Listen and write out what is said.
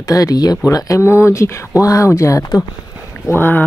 Dia pula emoji. Wow, jatuh. Wow.